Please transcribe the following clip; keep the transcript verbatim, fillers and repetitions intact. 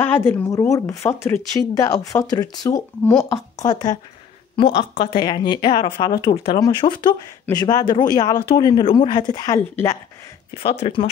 بعد المرور بفترة شدة أو فترة سوء مؤقتة. مؤقتة يعني اعرف على طول طالما شفته، مش بعد الرؤية على طول إن الأمور هتتحل، لا، في فترة.